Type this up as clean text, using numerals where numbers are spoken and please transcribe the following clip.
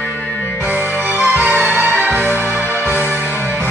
(no speech)